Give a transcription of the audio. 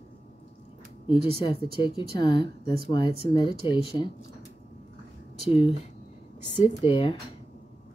You just have to take your time. That's why it's a meditation, to sit there.